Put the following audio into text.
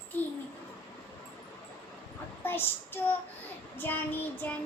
First Johnny Johnny.